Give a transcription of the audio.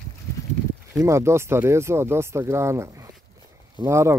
Ima dosta rezova, dosta grana. Naravno,